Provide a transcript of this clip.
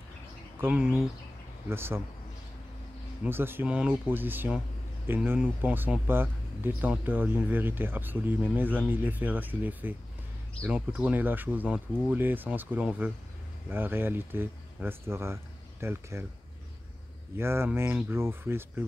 Comme nous le sommes. Nous assumons nos positions et ne nous pensons pas détenteurs d'une vérité absolue, mais mes amis, les faits restent les faits. Et l'on peut tourner la chose dans tous les sens que l'on veut. La réalité restera telle quelle. Yeah, man, bro, free spirit.